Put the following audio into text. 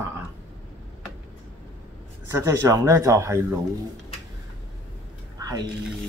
啊！實際上咧就係老係。